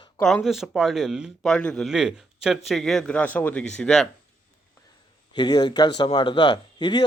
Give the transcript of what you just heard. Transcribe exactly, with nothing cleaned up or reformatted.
ಕಾಂಗ್ರೆಸ್ ಪಾಳ್ಯಲ್ಲಿ ಪಾಳ್ಯದಲ್ಲಿ ಚರ್ಚೆಗೆ ಗ್ರಾಸ ಒದಗಿಸಿದೆ. ಹಿರಿಯ ಕೆಲಸ ಮಾಡದ ಹಿರಿಯ.